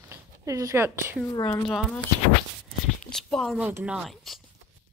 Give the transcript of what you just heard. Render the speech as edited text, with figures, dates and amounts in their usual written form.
They just got 2 runs on us. It's bottom of the ninth.